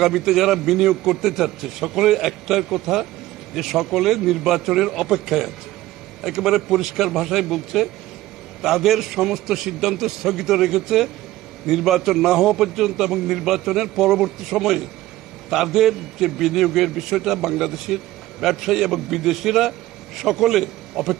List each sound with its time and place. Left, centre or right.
0.0 s a man's voice: centre